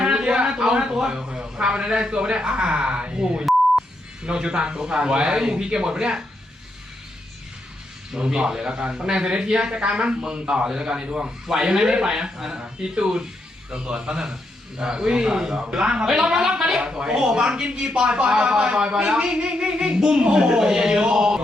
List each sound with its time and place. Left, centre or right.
0.0 s a sound: right
1.3 s speech: right
8.3 s speech: centre